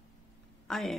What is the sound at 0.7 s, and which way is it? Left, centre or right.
Speech, centre.